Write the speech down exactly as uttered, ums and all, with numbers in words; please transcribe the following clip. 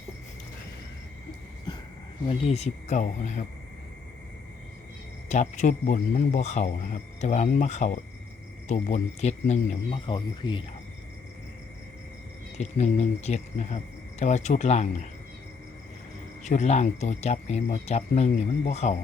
วันที่สิบเก้านะครับ จับชุดบนมันบ่เข่านะครับ แต่ว่ามันมาเข่าตัวบนเจ็ดหนึ่งเนี่ยมันมาเข่าอยู่พี่นะครับเจ็ดหนึ่งหนึ่งเจ็ดนะครับ แต่ว่าชุดล่างนะชุดล่างตัวจับเห็นบ่จับหนึ่งเนี่ยมันบ่เข่า